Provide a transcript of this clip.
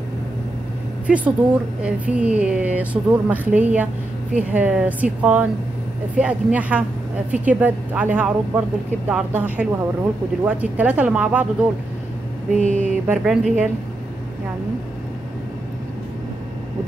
في صدور، في صدور مخليه، فيه سيقان، في أجنحة، في كبد عليها عروض برضو، الكبده عرضها حلو هوريه لكم دلوقتي. الثلاثة اللي مع بعض دول ب 40 ريال يعني.